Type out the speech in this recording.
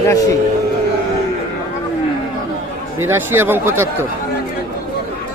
82, 82 এবং 75।